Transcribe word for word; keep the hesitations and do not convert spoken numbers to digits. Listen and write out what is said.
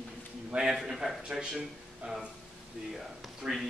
You, you land for impact protection. Um, the uh, three D.